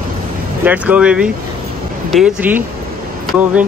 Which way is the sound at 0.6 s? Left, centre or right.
Centre.